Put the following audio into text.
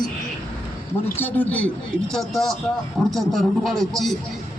మనం ఇచ్చేటువంటి ఇటు చెత్త పొడి చెత్త రెండు కూడా ఇచ్చి.